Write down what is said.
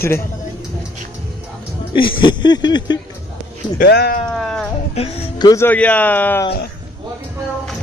그래. 야, खुश हो गया।